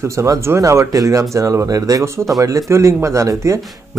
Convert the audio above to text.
डिस्क्रिप्सनमा join our Telegram channel भनेर दिएको छु। तपाईहरुले त्यो लिंकमा जाने बित्तिकै।